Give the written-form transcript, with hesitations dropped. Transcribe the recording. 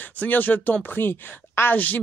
Seigneur, je t'en prie, agis.